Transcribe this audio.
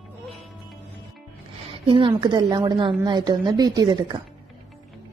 ഇനി നമുക്കിതെല്ലാം കൂടി നന്നായിട്ടൊന്ന് ബീറ്റ് ചെയ്തെടുക്കാം.